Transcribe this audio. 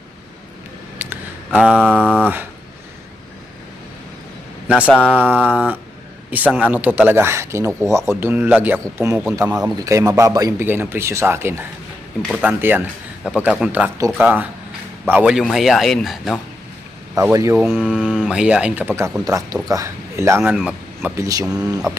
Nasa isang ano to talaga kinukuha ko. Doon lagi ako pumupunta, mga kamukil, kaya mababa yung bigay ng presyo sa akin. Importante yan. Kapag ka kontraktor ka, bawal yung mahiyain, no? Bawal yung mahiyain kapag ka kontraktor ka. Kailangan mabilis yung